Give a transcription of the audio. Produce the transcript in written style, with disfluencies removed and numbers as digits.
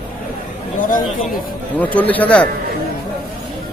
39,000।